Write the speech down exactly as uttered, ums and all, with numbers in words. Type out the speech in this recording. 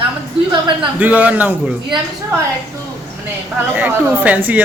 আমার দুই বাবার নাম। দুই বাবার নাম করো। নিরামিষ হয় একটু, মানে ভালো খাওয়া দাওয়া। একটু ফ্যান্সি।